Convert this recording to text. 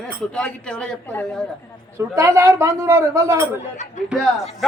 చుట్టాల గిట్ల ఎవరో చెప్తారు కదా. చుట్టాలు రారు, బంధువులు రారు, ఎవరు రారు బిడ్డ.